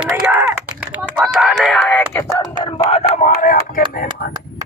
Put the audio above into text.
नहीं आए, बताने आए कि चंद दिन बाद हम आ रहे हैं आपके मेहमान।